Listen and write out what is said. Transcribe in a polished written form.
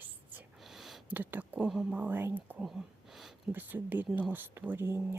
До такого маленького, безобідного створіння.